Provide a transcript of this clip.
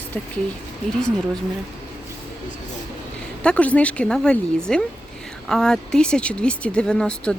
Ось такий і різні розміри. Також знижки на валізи. 1299.